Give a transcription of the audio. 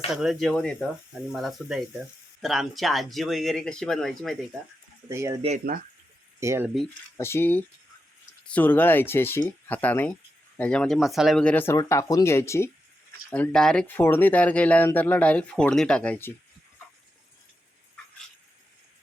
सगळं जेवण येतं आणि मला सुद्धा येतं. तर आमची आजी वगैरे कशी बनवायची माहिती आहे का? आता ही अळबी आहेत ना, ही अळबी अशी चुरगळायची अशी हाताने, त्याच्यामध्ये मसाला वगैरे सर्व टाकून घ्यायची आणि डायरेक्ट फोडणी तयार केल्यानंतरला डायरेक्ट फोडणी टाकायची.